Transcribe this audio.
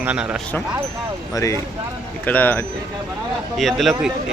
తెలంగాణ రాష్ట్రం. మరి ఇక్కడ ఈ ఎద్దులకు.